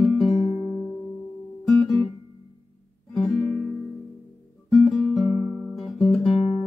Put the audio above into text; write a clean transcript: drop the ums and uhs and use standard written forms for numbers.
(no speech)